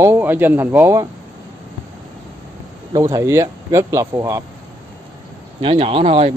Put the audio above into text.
Ở trên thành phố á, đô thị á, rất là phù hợp, nhỏ nhỏ thôi.